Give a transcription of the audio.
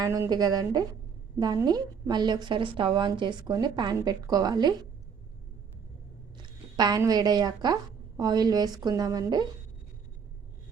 Pan ఉంది కదండి, దాన్ని మళ్ళీ ఒకసారి స్టవ్ ఆన్ చేసుకొని ప్యాన్ పెట్టుకోవాలి. ప్యాన్ వేడయ్యాక ఆయిల్ వేసుకుందామండి.